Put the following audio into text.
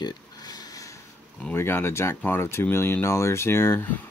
We got a jackpot of $2 million here.